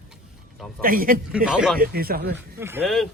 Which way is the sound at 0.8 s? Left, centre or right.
Right.